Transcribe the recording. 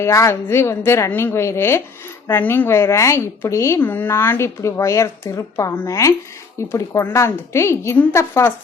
இது வந்து running wire. Running ஒயரை இப்படி முன்னாடி இப்படி ஒயர் திருப்பாமல் இப்படி கொண்டாந்துட்டு இந்த ஃபஸ்ட்.